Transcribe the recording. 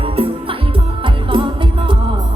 ไปบ่ไปบ่ไปบ่